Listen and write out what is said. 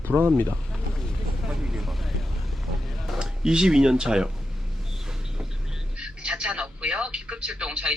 불안합니다. 22년 차요. 자차 넣고요. 긴급 출동 저희.